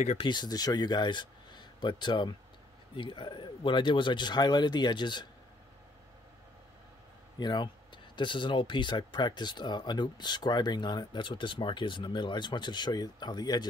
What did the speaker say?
Bigger pieces to show you guys, but what I did was I just highlighted the edges. You know, this is an old piece. I practiced a new scribing on it. That's what this mark is in the middle. I just wanted to show you how the edges.